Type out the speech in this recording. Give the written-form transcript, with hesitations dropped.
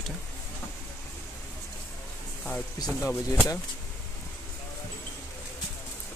আর পিছনটা হবে যেটা।